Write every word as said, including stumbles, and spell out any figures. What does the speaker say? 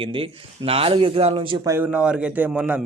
నాలుగు ఎకరాల నుంచి పై ఉన్న వారికి అయితే మొన్న.